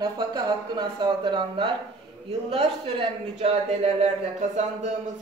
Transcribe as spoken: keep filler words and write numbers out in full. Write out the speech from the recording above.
Nafaka hakkına saldıranlar, yıllar süren mücadelelerle kazandığımız